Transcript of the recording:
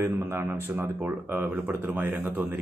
എന്നാണ് വിശ്വനാഥ് ഇപ്പോൾ വെളിപ്പെടുത്തലുമായി രംഗത്ത് വന്നിരിക്കുന്നത്.